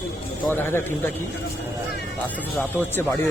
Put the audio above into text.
তো দেখা যাক থিমটা কি। আস্তে আস্তে রাত হচ্ছে, বাড়ি।